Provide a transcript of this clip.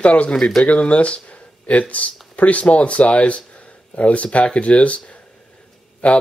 Thought it was going to be bigger than this. It's pretty small in size, or at least the package is.